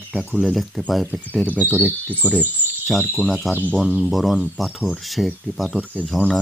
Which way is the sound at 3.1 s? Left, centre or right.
Centre.